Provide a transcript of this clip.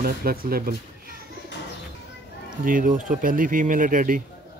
Flex label. जी दोस्तों, पहली female है टैडी।